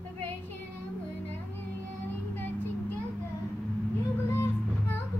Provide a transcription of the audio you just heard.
We're breaking up, we're never getting back together. You left.